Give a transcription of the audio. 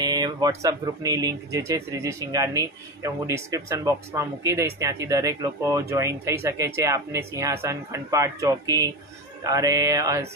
WhatsApp ગ્રુપની link જે છે શ્રીજી શૃંગારની, એ હું ડિસ્ક્રિપ્શન બોક્સમાં મૂકી દઈશ, ત્યાંથી દરેક લોકો જોઈન થઈ શકે છે. આપને સિંહાસન, ખંડપાટ, ચોકી, અરે.